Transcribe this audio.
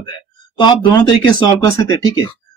तो आप दोनों तरीके से सॉल्व कर सकते हैं, ठीक है।